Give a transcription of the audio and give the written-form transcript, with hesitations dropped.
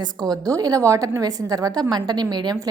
వేసుకోవద్దు. ఇలా వాటర్ని వేసిన తర్వాత మంటని మీడియం